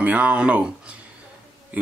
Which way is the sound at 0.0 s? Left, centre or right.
Right.